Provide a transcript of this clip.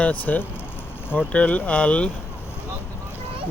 আছে হোটেল আল।